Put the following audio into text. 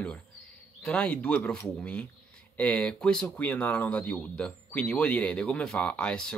Allora, tra i due profumi, questo qui non ha la nota di oud, quindi voi direte come fa a essere